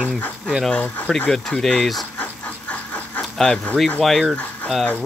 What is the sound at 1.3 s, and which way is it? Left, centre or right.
Speech, centre.